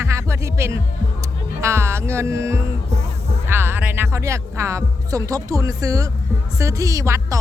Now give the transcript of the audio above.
นะคะ เพื่อที่เป็น เงิน อะไรนะเขาเรียก สมทบทุนซื้อที่วัดต่อ